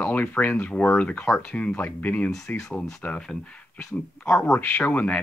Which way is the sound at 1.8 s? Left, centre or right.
Left.